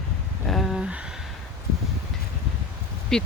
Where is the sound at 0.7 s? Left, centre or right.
Centre.